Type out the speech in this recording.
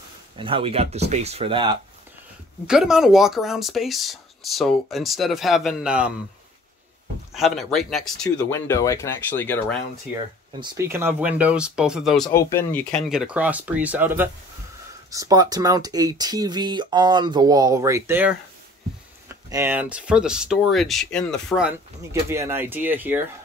and how we got the space for that. Good amount of walk around space. So instead of having it right next to the window, I can actually get around here. And speaking of windows, both of those open. You can get a cross breeze out of it. Spot to mount a TV on the wall right there. And for the storage in the front, let me give you an idea here.